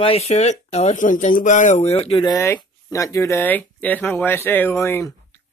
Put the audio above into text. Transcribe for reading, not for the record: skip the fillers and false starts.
White shirt. I was going to think about it. I will today. Not today. That's my white shirt.